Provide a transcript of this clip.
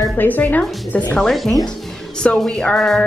Place right now, this color paint. So we are